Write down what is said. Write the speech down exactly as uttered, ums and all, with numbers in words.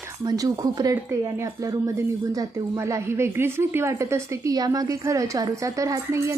मंजू खूप रडते आणि आपल्या रूममध्ये निघून जाते. उमाला ही वेगळीच भीती वाटत असते की यामागे खरं चारूचा तर हात नाही आहे.